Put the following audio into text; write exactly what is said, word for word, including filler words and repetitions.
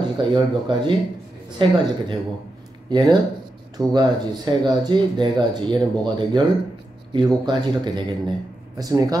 가지니까 열 몇 가지? 세 가지 이렇게 되고, 얘는 두 가지, 세 가지, 네 가지. 얘는 뭐가 돼? 열 일곱 가지 이렇게 되겠네. 맞습니까?